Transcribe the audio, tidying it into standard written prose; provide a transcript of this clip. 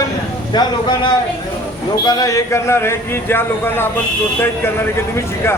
त्या लोकांना हे करणार आहे की ज्या लोकांना आपण प्रोत्साहित करणार आहे की तुम्ही शिका.